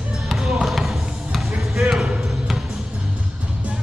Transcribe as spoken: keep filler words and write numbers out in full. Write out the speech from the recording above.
Six two.